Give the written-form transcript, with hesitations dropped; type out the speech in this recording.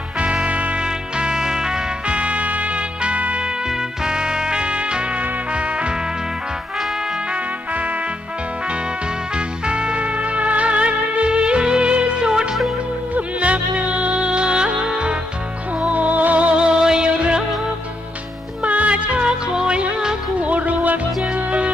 วันนี้สุดปลื้มหนักหนา คอยรัก มาช้าคอยหาคู่รวมใจ